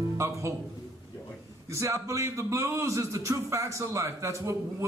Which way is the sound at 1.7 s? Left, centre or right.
Right.